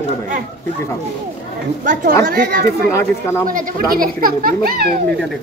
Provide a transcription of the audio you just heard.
सीधी साफ। और जिस आज इसका नाम प्रधानमंत्री मोदी, मैं बहुत मीडिया।